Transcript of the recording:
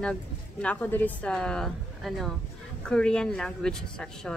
Na ako diri sa ano, Korean language section.